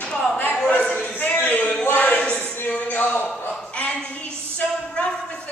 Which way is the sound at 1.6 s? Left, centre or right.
Left.